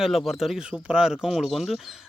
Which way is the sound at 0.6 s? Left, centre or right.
Right.